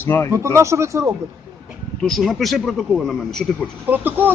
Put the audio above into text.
Ну то Знаю, да. на що ви це робите? То що, напиши протокол на мене, що ти хочеш? Протокол.